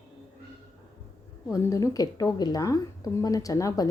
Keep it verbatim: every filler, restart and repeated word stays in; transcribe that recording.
ಒಂದೂ ಕೆಟ್ಟೋಗಿಲ್ಲ, ತುಂಬಾ ಚೆನ್ನಾಗಿ ಬಂದಿದೆ.